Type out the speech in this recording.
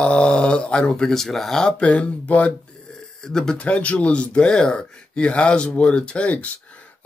I don't think it's going to happen, but the potential is there. He has what it takes.